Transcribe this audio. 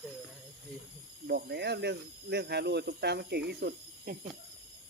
บอกแล้วเรื่องหารูตุ๊กตามันเก่งที่สุด